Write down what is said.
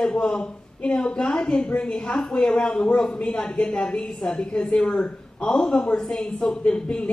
Well, God didn't bring me halfway around the world for me not to get that visa, because all of them were saying, so they're being